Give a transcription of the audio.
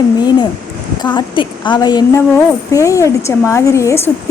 மீனு. கார்த்திக், அவ என்னவோ பேய் அடிச்ச மாதிரியே சுத்தி.